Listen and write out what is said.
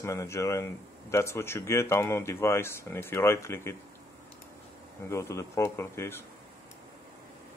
Manager, and that's what you get, unknown device. And if you right click it and go to the properties,